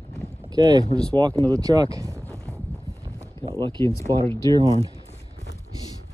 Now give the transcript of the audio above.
Okay, we're just walking to the truck. Got lucky and spotted a deer horn.